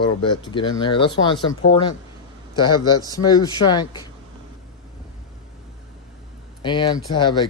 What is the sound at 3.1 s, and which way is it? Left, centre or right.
Speech, centre.